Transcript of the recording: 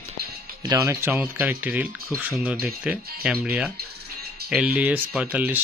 এটা অনেক চমৎকার একটি রিল, খুব সুন্দর দেখতে। Cambria LDS 45।